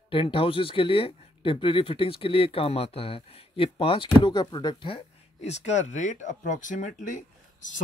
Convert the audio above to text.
Tent houses के लिए, temporary fittings के लिए काम आता है। ये 5 किलो का प्रोडक्ट है। इसका रेट अप्रॉक्सीमेटली